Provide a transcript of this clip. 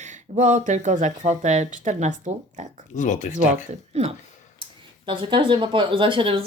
Bo tylko za kwotę 14, tak? Złotych, tak. Złotych. No. Także każdy ma za 7.